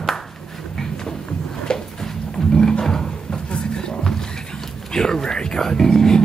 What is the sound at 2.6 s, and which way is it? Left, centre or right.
Music, left.